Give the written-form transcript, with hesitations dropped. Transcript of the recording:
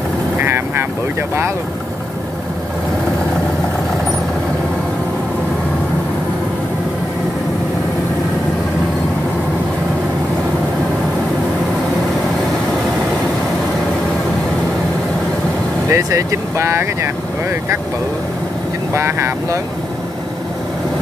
Hàm bự cho bá luôn. DC93 cái nhà, với cắt bự 93 hàm lớn.